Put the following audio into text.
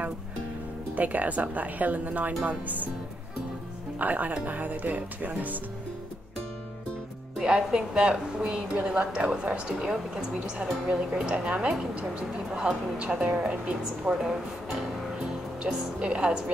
How they get us up that hill in the 9 months, I don't know how they do it, to be honest. I think that we really lucked out with our studio because we just had a really great dynamic in terms of people helping each other and being supportive, and just it has